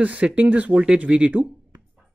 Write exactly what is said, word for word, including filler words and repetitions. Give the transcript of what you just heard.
Setting this voltage V D two.